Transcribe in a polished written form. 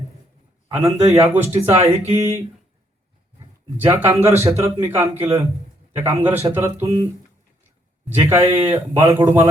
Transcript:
आनंद या गोष्टीचा आहे की ज्या कामगार क्षेत्रात मी काम केलं, त्या कामगार क्षेत्रातून जे काय बाळकडू मला.